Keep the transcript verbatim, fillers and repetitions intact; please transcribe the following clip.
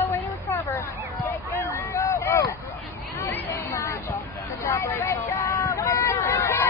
Way to recover. Good job, Rachel. Come on,